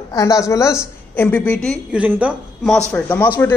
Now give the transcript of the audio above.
and as well as MPPT using the MOSFET. The MOSFET